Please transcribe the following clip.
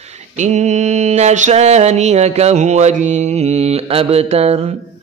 إن شانئك هو الأبتر.